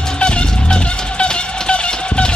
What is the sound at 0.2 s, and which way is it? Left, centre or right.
Music, left.